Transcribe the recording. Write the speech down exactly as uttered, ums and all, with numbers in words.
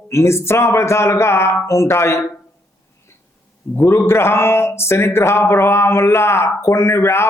మిశ్రమ ఫలితాలుగా ఉంటాయి. గురుగ్రహము శనిగ్రహం ప్రభావం వల్ల కొన్ని వ్యా.